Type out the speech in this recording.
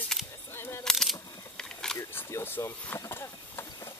I'm here to steal some.